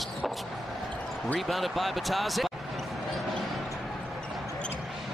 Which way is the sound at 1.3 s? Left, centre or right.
Centre.